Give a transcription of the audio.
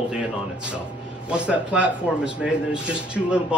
In on itself. Once that platform is made, then it's just two little